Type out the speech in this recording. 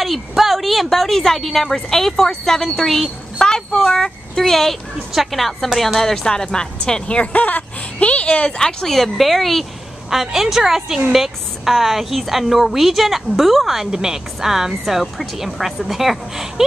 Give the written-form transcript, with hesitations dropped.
Buddy Bodie, and Bodie's ID number is A4735438. He's checking out somebody on the other side of my tent here. He is actually a very interesting mix. He's a Norwegian Buhund mix, so pretty impressive there. He